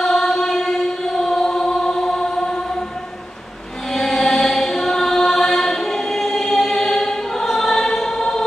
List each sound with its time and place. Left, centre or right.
0.0 s chant: centre
3.9 s chant: centre